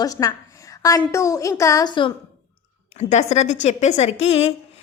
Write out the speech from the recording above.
జ్యోత్స్న అంటూ ఇంకా దశరథి చెప్పేసరికి.